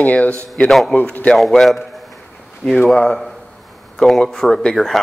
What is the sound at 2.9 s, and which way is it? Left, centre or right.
Speech, centre.